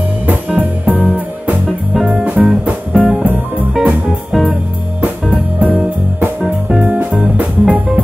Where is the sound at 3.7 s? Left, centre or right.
Centre.